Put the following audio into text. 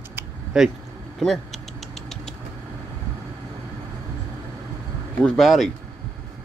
Hey, come here. Where's Batty?